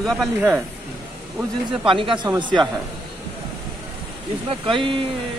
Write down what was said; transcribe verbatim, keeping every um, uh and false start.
दुर्गापाली है, उस दिन से पानी का समस्या है। इसमें कई।